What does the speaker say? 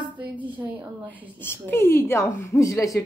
Dzisiaj ona się źle Śpi, no, źle się.